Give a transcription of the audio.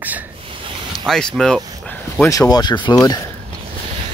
Ice melt windshield washer fluid.